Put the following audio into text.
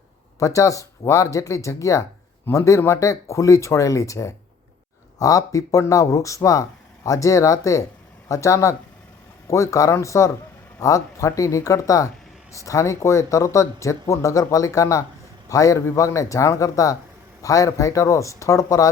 50 વાર જેટલી જગ્યા મંદિર માટે ખુલ્લી છોડેલી છે. આ પીપળના વૃક્ષમાં આજે રાતે અચાનક કોઈ કારણસર આગ ફાટી નીકળતા સ્થાનિકોએ તરત જ જેતપુર નગરપાલિકાના ફાયર વિભાગને જાણ કરતા ફાયર ફાઇટરો સ્થળ પર.